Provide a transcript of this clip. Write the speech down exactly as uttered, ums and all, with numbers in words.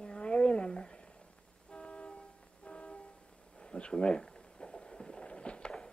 Now I remember. That's for me.